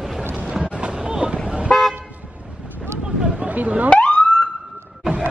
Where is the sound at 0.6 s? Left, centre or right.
Right.